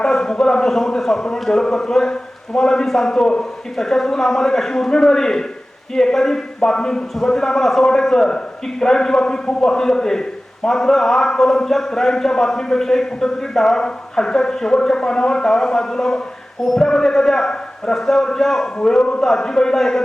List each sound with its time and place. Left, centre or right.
0.0 s a man's voice: centre